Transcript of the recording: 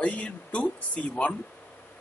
Y into C1.